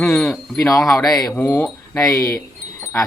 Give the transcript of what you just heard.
หื้อพี่น้องเฮาได้ฮู้ได้